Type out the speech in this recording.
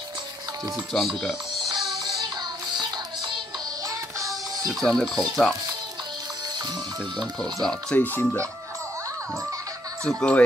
就是装这个，就装这口罩，这装口罩最新的，祝各位。